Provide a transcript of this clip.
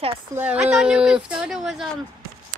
Test I thought Nuka Soda was.